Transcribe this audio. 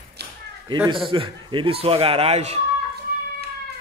Ele sua garagem.